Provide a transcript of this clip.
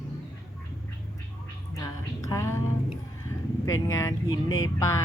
นะคะ เป็นงานหินเนปา